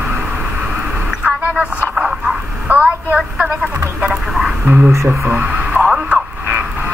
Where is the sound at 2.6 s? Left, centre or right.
Right.